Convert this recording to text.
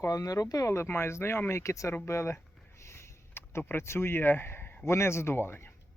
Не робив, але маю знайомі, які це робили, то працює, вони задоволені.